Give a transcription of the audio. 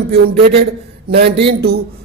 Impugned dated 19/2.